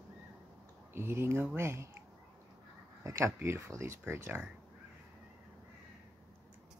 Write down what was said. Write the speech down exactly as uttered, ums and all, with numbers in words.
Eating away. Look how beautiful these birds are.